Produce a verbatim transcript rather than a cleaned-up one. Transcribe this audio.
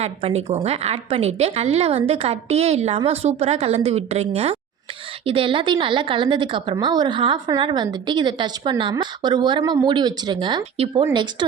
Add பண்ணிக்கோங்க. Add பண்ணிவிட்டு நல்லா வந்து கட்டியே இல்லாமல் சூப்பராக கலந்து விட்டுருங்க. இது எல்லாத்தையும் நல்லா கலந்ததுக்கப்புறமா ஒரு half an hour வந்துட்டு இதை டச் பண்ணாமல் ஒரு ஓரமாக மூடி வச்சுருங்க. இப்போது நெக்ஸ்ட்.